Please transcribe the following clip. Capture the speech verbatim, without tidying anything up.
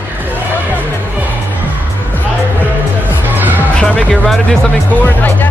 Should I make you about to do something cool or no?